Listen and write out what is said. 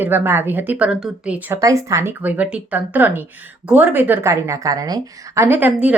કરવામાં આવી હતી, પરંતુ તે છતાંય સ્થાનિક વહીવટી તંત્રની ઘોર બેદરકારીના કારણે અને તેમની